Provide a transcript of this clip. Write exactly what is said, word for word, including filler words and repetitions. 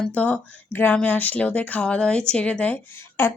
তো গ্রামে আসলে ওদের খাওয়া দাওয়াই ছেড়ে দেয়। এত।